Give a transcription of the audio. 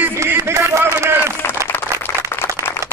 Bigger governance.